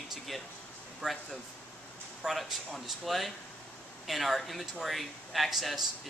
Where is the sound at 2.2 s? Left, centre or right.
Centre.